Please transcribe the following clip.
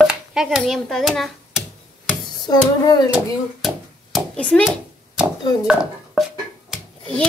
क्या कर रही है बता देना। सालन बनाने लगी हूँ। इसमें? हाँ जी। ये।